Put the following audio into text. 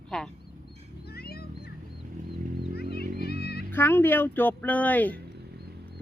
ค่ะ ครั้งเดียวจบเลย